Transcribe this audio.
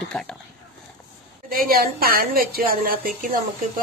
കേട്ടോ. ഇതേ ഞാൻ പാൻ വെച്ചു. അതിനകത്തേക്ക് നമുക്കിപ്പോ